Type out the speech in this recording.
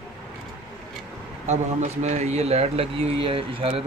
अब हम इसमें ये लाइट लगी हुई है इशारे।